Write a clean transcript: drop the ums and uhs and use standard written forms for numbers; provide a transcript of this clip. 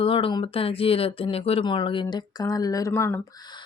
തുടങ്ങുമ്പോൾ തന്നെ ജീരകത്തിന്റെ കുരുമുളകിന്റെ ഒക്കെ നല്ലൊരു മണം.